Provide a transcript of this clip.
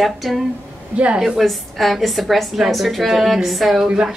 Herceptin. Yes. It was, it's a breast cancer drug. So.